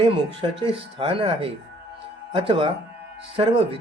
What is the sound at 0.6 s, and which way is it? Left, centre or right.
Speech, right.